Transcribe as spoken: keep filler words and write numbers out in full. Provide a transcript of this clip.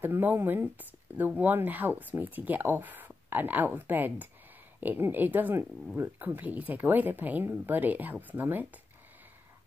The moment, the one helps me to get off and out of bed. It, it doesn't completely take away the pain, but it helps numb it.